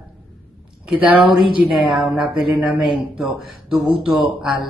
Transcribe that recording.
che darà origine a un avvelenamento dovuto